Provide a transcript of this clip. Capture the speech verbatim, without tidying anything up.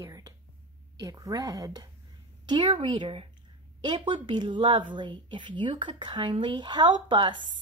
It read, "Dear reader, it would be lovely if you could kindly help us.